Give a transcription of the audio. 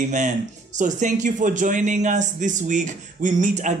Amen. So thank you for joining us this week. We meet again.